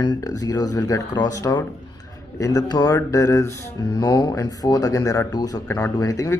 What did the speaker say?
Zeros will get crossed out. In the third there is no, in fourth again there are two, so cannot do anything. We